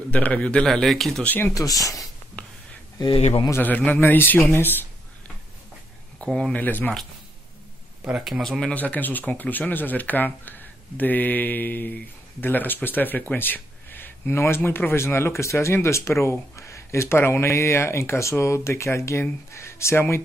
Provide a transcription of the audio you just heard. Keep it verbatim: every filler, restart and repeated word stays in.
De review de la L X doscientos. Eh, vamos a hacer unas mediciones con el Smart para que más o menos saquen sus conclusiones acerca de, de la respuesta de frecuencia. No es muy profesional lo que estoy haciendo, es, pero es para una idea en caso de que alguien sea muy